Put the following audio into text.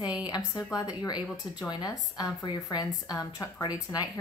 Hey, I'm so glad that you were able to join us for your friend's trunk party tonight here.